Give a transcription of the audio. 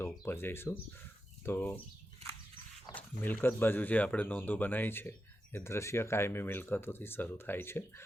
ઉપર જઈશું તો મિલકત બાજુ જે આપણે નોંધો બનાવી છે એ દ્રશ્ય કાયમી મિલકતોથી શરૂ થાય છે.